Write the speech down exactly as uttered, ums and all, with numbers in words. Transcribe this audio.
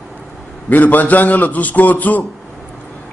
మీరు పంచాంగంలో చూసుకోవచ్చు.